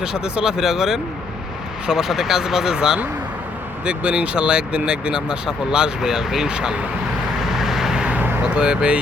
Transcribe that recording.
সাথে চলাফেরা করেন, সবার সাথে কাজে বাজে যান, দেখবেন ইনশাল্লাহ একদিন না একদিন আপনার সাফল্য আসবে আসবে ইনশাল্লাহ। অতএব এই।